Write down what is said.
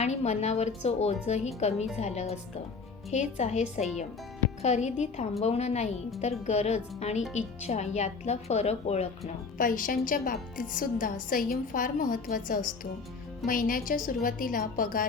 आणि मनावरचं ओझंही कमी झालं असतं. हेच आहे संयम. खरेदी थांबवणं नाही, तर गरज आणि इच्छा यातला फरक ओळखणं. पैशांच्या बाबतीत सुद्धा संयम फार महत्त्वाचा असतो. महिन्याच्या सुरुवातीला पगार.